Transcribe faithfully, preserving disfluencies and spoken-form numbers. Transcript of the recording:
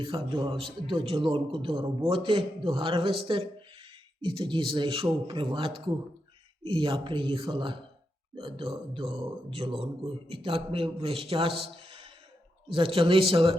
Їхав до, до Джелонгу до роботи, до Harvester, і тоді знайшов приватку, і я приїхала до, до Джелонгу. І так ми весь час зачалися.